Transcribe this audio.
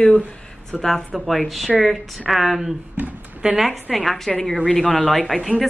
So that's the white shirt. The next thing actually I think you're really gonna like. I think this